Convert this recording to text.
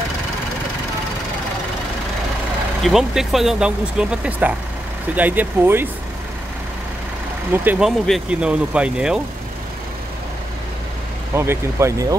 Que vamos ter que fazer andar alguns quilômetros para testar. Daí depois não tem, vamos ver aqui no painel. Vamos ver aqui no painel.